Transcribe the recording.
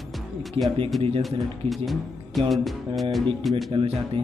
कि आप एक रीज़न सेलेक्ट कीजिए क्यों डीएक्टिवेट करना चाहते हैं।